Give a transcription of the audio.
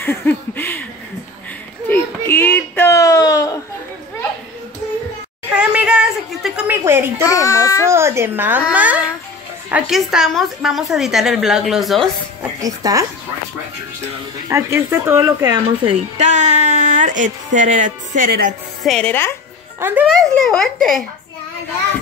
Chiquito. Ay, amigas, aquí estoy con mi güerito de hermoso de mamá. Aquí estamos, vamos a editar el vlog los dos. Aquí está. Aquí está todo lo que vamos a editar, etcétera, etcétera, etcétera. ¿Dónde vas, Leo? Vente.